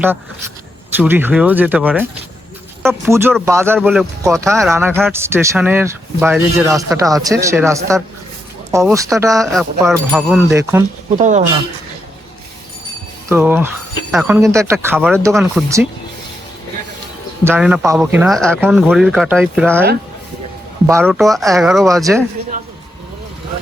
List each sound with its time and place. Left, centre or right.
0.9 s a man's voice: centre
11.2 s speech: centre
13.2 s speech: centre
17.4 s a man's voice: centre